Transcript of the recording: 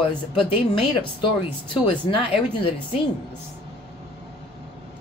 But they made up stories too. It's not everything that it seems.